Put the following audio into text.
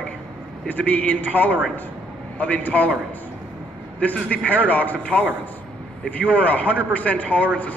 Is to be intolerant of intolerance. This is the paradox of tolerance. If you are 100% tolerant.